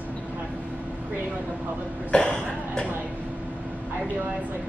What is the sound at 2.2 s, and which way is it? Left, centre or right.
Cough, left.